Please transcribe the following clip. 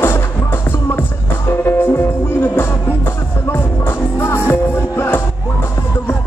Rock to my take smoking weed and bamboo, sipping on private stock. Way back when I had the red.